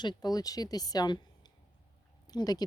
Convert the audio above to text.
Можуть получитися такі.